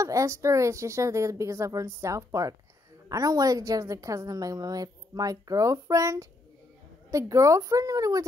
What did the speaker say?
Esther is just the biggest from South Park. I don't want to just the cousin of my girlfriend. The girlfriend with